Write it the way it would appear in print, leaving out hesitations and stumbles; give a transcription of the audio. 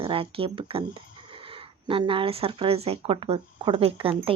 ರಾಖಿ ಹಬ್ಬಕ್ಕಂತ. ನಾನು ನಾಳೆ ಸರ್ಪ್ರೈಸಾಗಿ ಕೊಡಬೇಕಂತ.